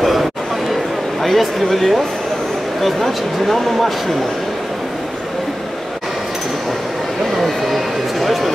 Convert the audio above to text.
А если в лес, то значит Динамо машина.